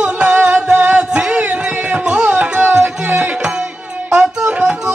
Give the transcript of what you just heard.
ಕುಲದ ಸಿರಿ ಮೊಗಕ್ಕೆ.